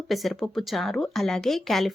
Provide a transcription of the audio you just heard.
పెసరపప్పు చారు, అలాగే.